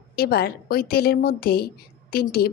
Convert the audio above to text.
এবার ওই তেলের মধ্যেই 3টি।